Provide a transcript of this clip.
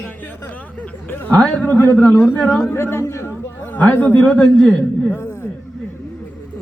1124 ஒரு நேரம். 1125.